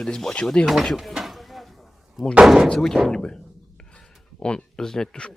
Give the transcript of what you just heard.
Десь бачив, а де я його бачив? Можна було це витягнути би. Он, зняти ту.